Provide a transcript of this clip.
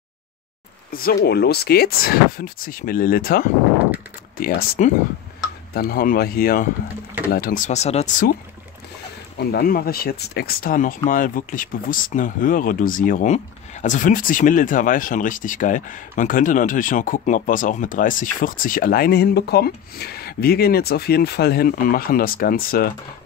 So, los geht's. 50 Milliliter. Die ersten. Dann hauen wir hier Leitungswasser dazu. Und dann mache ich jetzt extra nochmal wirklich bewusst eine höhere Dosierung. Also 50 Milliliter war ja schon richtig geil. Man könnte natürlich noch gucken, ob wir es auch mit 30, 40 alleine hinbekommen. Wir gehen jetzt auf jeden Fall hin und machen das Ganze.